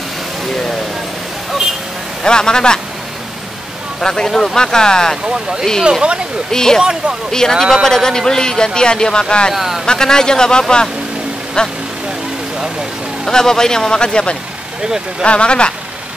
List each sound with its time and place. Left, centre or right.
2.2 s speech: centre
4.0 s a man's voice: centre
4.3 s speech: centre
4.6 s a man's voice: centre
6.5 s a man's voice: centre
6.8 s speech: centre
7.2 s a man's voice: centre
7.5 s speech: centre
7.8 s a man's voice: centre
9.5 s speech: centre
9.8 s speech: centre
13.3 s a man's voice: centre
14.8 s speech: centre
15.2 s speech: left